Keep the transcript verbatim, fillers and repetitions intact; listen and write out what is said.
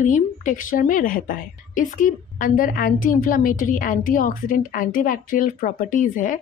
Cream texture में रहता है। इसकी अंदर anti inflammatory, antioxidant, antibacterial properties है।